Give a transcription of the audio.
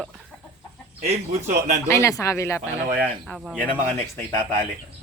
Eh, yung bunso, nandun. Ay, nasa kabila pala. Pangalawa yan. Awa, Yan ang mga next na itatali.